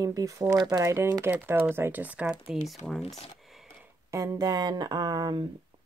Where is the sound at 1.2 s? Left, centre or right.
Right.